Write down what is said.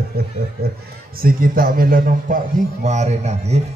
Sè ghi' ta' mèlo nompa' ghi, marèna ghi.